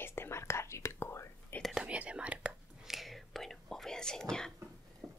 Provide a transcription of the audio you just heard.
Es de marca Rip Curl. Este también es de marca. Bueno, os voy a enseñar.